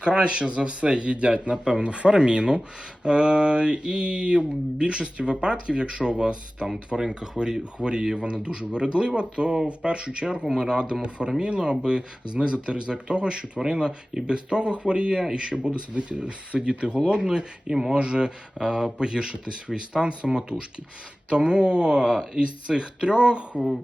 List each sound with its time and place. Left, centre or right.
0.0 s speech: right
10.4 s speech: centre
17.7 s speech: centre
17.9 s speech: right